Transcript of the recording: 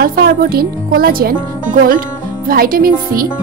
Alpha arbutin, collagen, gold, vitamin C,